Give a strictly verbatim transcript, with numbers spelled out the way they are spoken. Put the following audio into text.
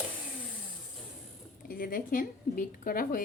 এই যে দেখেন, বিট করা হয়ে।